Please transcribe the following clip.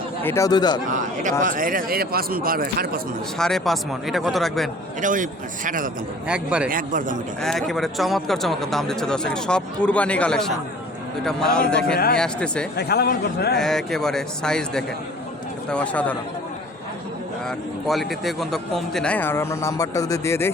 এটাও দুই দাঁত? হ্যাঁ, এটা 5 মণ পারবে, 5.5 মণ হবে। 5.5 মন। এটা কত রাখবেন? এটা ওই 60,000 দাম পড়বে। একবারে? একবার দাম এটা। একেবারে চমৎকার চমৎকার দাম দিচ্ছে দর্শক, সব কুরবানি কালেকশন। দুইটা মাল দেখেন নিয়ে আসতেছে, একেবারে সাইজ দেখেন, এটা অসাধারণ। আর কোয়ালিটিতে কোনো কমতি নাই। আর আমরা নাম্বারটা যদি দিয়ে দিই।